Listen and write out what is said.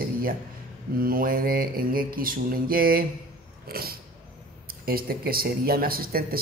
Sería 9 en X, 1 en Y. Este que sería mi asistente.